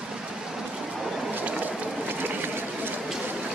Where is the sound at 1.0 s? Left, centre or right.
Centre.